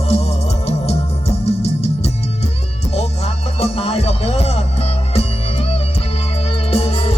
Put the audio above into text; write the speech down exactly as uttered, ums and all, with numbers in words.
อกหักมันบ่ตายดอกเด้อ